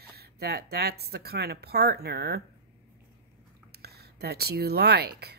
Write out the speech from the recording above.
That's the kind of partner that you like.